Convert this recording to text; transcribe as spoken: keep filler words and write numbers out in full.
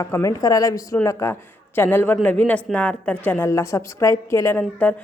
Comment करायला विसरू नका. चॅनलवर नवीन असणार तर चॅनलला सबस्क्राईब केल्यानंतर.